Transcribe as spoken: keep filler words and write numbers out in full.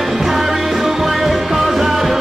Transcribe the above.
Carried away 'cause I